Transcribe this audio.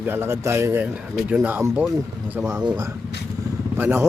Lalakad tayo ngayon. Medyo naambon. Masama ang panahon.